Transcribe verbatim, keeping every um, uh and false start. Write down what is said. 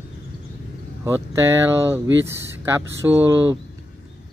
Hotel with kapsul.